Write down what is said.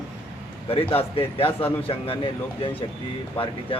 करीत असते. त्याच अनुषंगाने लोकजनशक्ती पार्टीच्या.